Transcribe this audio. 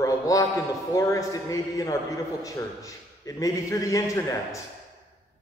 A walk in the forest, it may be in our beautiful church, it may be through the internet.